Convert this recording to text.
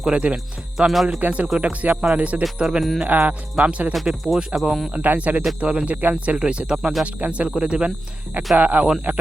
করে দেবেন। তো আমি অলরেডি ক্যান্সেল করে রাখছি। আপনারা নিচে দেখতে পারবেন বাম সাইডে থাকবে পোস্ট এবং ডান সাইডে দেখতে পারবেন যে ক্যান্সেল রয়েছে। তো আপনারা জাস্ট ক্যান্সেল করে দেবেন। একটা।